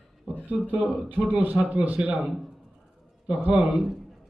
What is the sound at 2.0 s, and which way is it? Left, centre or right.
Speech, centre.